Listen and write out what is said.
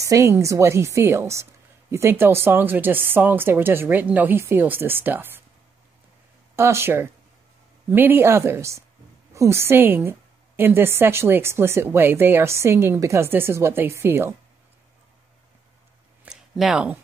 Sings what he feels. You think those songs were just songs that were just written? No, he feels this stuff. Usher, many others who sing in this sexually explicit way, they are singing because this is what they feel. Now,